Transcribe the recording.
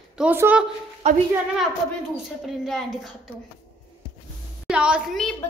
दोस्तों अभी जो है ना मैं आपको अपने दूसरे परिंदे दिखाता हूँ। लाजमी।